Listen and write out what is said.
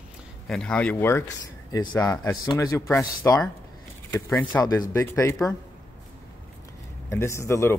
And how it works is as soon as you press start, it prints out this big paper. And this is the little